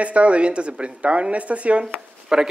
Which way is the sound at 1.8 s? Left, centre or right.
Centre.